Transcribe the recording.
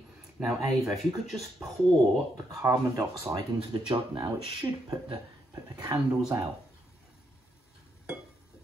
Now, Ava, if you could just pour the carbon dioxide into the jug now, it should put the candles out.